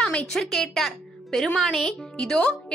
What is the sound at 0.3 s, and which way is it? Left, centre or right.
A woman's voice, centre.